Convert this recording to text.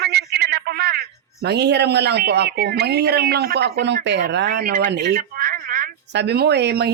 Yan kilala po, ma'am. Manghihiram nga lang po ako. Manghihiram lang po ako ng pera na 1.8. Kilala po, ma'am. Sabi mo eh,